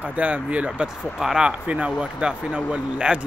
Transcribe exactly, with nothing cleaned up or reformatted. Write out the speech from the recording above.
القدم هي لعبه الفقراء، فينا هو كذا، فينا هو العدل.